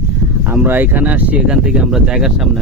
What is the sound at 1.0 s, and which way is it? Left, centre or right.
Speech, right.